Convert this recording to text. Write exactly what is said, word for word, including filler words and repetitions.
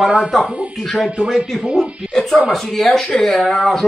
Quaranta punti, centoventi punti, e insomma si riesce a